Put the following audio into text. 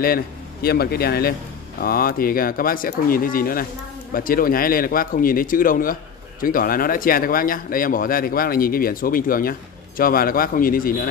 Lên này, khi em bật cái đèn này lên đó thì các bác sẽ không nhìn thấy gì nữa này. Bật chế độ nháy lên là các bác không nhìn thấy chữ đâu nữa, chứng tỏ là nó đã che cho các bác nhá. Đây em bỏ ra thì các bác lại nhìn cái biển số bình thường nhá. Cho vào là các bác không nhìn thấy gì nữa này.